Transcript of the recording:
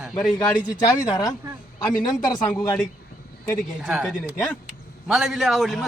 बरं, ही गाडीची चावी धरा, आम्ही नंतर सांगू गाडी कधी घ्यायची कधी नाही ते, हा? मला बी लय आवडली.